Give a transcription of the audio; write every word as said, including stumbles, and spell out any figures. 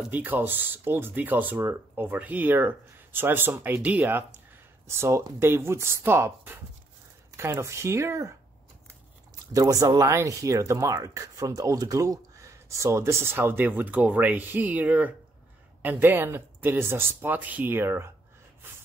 Decals, old decals were over here, so I have some idea. So they would stop kind of here. There was a line here, the mark from the old glue. So this is how they would go right here. And then there is a spot here.